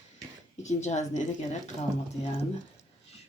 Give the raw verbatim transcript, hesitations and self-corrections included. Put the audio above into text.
İkinci hazneye de gerek kalmadı yani.